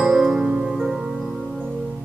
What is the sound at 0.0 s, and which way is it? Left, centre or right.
Music, centre.